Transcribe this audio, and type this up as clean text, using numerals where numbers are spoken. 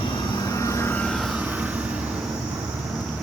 (no speech)